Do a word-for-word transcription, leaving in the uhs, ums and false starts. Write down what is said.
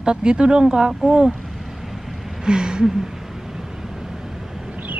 Tot gitu dong ke aku.